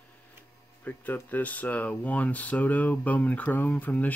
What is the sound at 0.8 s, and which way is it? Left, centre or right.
Speech, left.